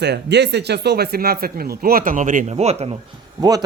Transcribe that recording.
10 часов 18 минут. Вот оно время, вот оно. Вот.